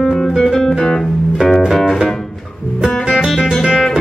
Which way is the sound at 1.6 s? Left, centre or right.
Centre.